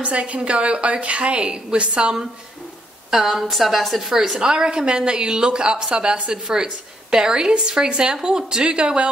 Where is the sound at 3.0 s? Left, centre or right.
Centre.